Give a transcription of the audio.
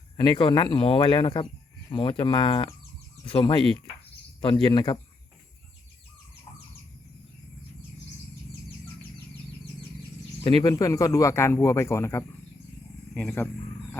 อันนี้ก็นัดหมอไว้แล้วนะครับ หมอจะมาผสมให้อีกตอนเย็นนะครับ ทีนี้เพื่อนๆก็ดูอาการวัวไปก่อนนะครับ นี่นะครับ